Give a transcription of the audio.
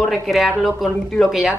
Recrearlo con lo que ya